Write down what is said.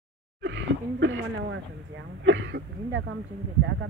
Ini ndine mwana wehazvanzi yangu, ndini ndakamuchengeta.